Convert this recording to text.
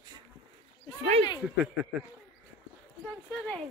Sweet. We're going swimming.